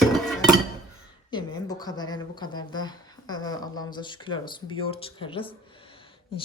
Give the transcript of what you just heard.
Yemeğim bu kadar, yani bu kadar da Allah'ımıza şükürler olsun. Bir yoğurt çıkarırız.